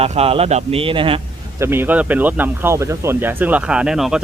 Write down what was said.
ราคาระดับนี้นะฮะ จะมีก็จะเป็นรถนำเข้าไปซะส่วนใหญ่ ซึ่งราคาแน่นอนก็